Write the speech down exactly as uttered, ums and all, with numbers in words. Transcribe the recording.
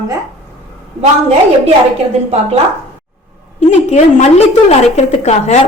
வாங்க எப்படி அரைக்கிறதுன்னு பார்க்கலாம். இன்னைக்கு மல்லித்தூள் அரைக்கிறதுக்காக.